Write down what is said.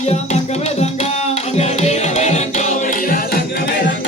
தங்கமே தங்கம்.